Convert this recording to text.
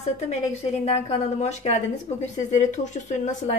Satım Ele Güzelinden kanalıma hoş geldiniz. Bugün sizlere turşu suyunu nasıl